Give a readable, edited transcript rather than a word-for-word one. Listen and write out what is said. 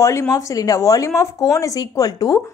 Volume of cylinder, volume of cone is equal to